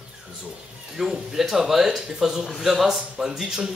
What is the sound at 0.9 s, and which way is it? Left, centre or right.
Speech, centre.